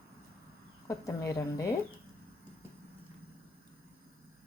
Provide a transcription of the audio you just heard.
కొత్తిమీర అండి.